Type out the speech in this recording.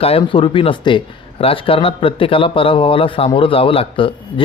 कायमस्वरूपी नसते. राजकारणात प्रत्येकाला पराभवाला सामोरं जावं लागतं. जे.